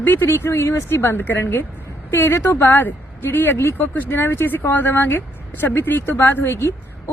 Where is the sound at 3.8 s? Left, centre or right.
Left.